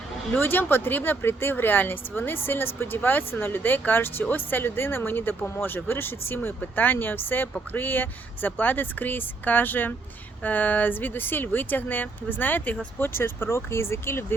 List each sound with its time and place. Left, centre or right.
0.3 s speech: left